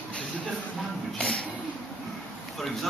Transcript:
It's a different language. For example,